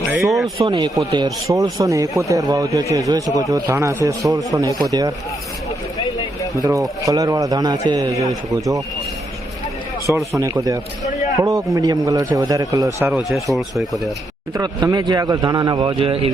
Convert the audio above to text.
1671, 1671 ભાવ થયો છે. જોઈ શકો છો, ધાણા છે 1671. મિત્રો, કલરવાળા ધાણા છે, જોઈ શકો છો, 1671. થોડોક મીડિયમ કલર છે, વધારે કલર સારો છે, 1671. મિત્રો, તમે જે આગળ ધાણાના ભાવ જોયા એ.